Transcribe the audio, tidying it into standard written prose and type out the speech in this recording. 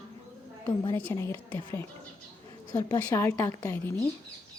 ತುಂಬಾ ಚೆನ್ನಾಗಿರುತ್ತೆ ಫ್ರೆಂಡ್. ಸ್ವಲ್ಪ ಸಾಲ್ಟ್ ಹಾಕ್ತಾಯಿದ್ದೀನಿ.